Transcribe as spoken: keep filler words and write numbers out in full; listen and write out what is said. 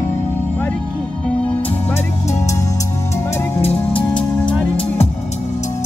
Bariki, bariki, bariki, bariki.